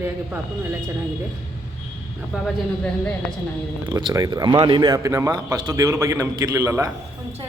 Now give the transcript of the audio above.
ಹಾಗೆ ಪಾಪನೂ ಎಲ್ಲ ಚೆನ್ನಾಗಿದೆ. ಬಾಬಾಜಿ ಅನುಗ್ರಹದಿಂದ ಎಲ್ಲ ಚೆನ್ನಾಗಿದೆ. ಎಲ್ಲ ಚೆನ್ನಾಗಿದ್ದಾರೆ. ಅಮ್ಮ, ನೀನು ಹ್ಯಾಪಿನಮ್ಮ? ಫಸ್ಟು ದೇವ್ರ ಬಗ್ಗೆ ನಂಬಿಕೆ ಇರಲಿಲ್ಲಲ್ಲ? ಮುಂಚೆ.